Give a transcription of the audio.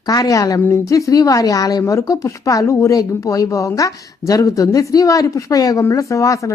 కార్యాలయం నుంచి శ్రీవారి ఆలయం వరకు పుష్పాలు ఊరేగింపు వైభవంగా జరుగుతుంది. శ్రీవారి పుష్పయోగంలో సువాసన.